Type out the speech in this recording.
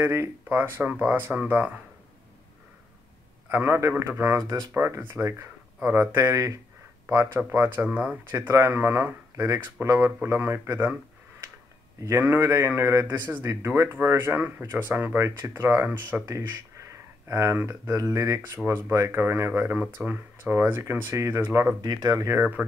Pasam Pasanda. I'm not able to pronounce this part. It's like, or Ateri Pacha Pachanda, Chitra and Mano, lyrics Pulavar Pulamaipithan. Ennuire Ennuire, this is the duet version which was sung by Chitra and Satish, and the lyrics was by Kavignar Vairamuthu. So as you can see, there's a lot of detail here.